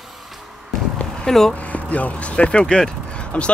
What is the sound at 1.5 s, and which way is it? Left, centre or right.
Speech, left.